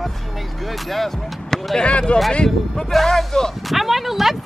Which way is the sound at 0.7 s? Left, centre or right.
Centre.